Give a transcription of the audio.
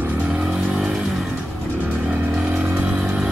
(no speech)